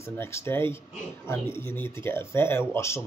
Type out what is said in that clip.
The next day, and you need to get a vet out or someone.